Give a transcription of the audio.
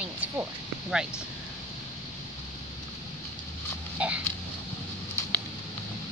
It's 4. Right.